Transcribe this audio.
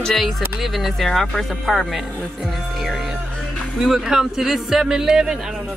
Jay used to live in this area. Our first apartment was in this area. We would come to this 7-Eleven. I don't know.